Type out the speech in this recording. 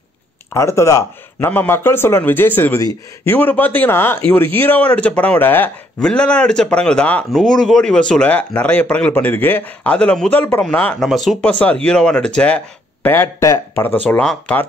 அடுத்ததா நம்ம மக்கள் செல்வன் விஜய் சேதுபதி. இவர் பார்த்தீங்கன்னா இவர் ஹீரோவாக நடித்த படம் விட வில்லனாக நடித்த படங்கள் தான் 100 கோடி வசூலை நிறைய படங்கள் பண்ணியிருக்கு. அதில் முதல் படம்னா நம்ம சூப்பர் ஸ்டார் ஹீரோவாக நடித்த பேட்டை படத்தை சொல்லலாம்.